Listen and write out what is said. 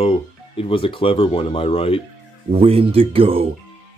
It was a clever one, am I right? Wendigo.